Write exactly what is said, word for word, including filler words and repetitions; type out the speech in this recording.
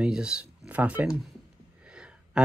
Me just faffing.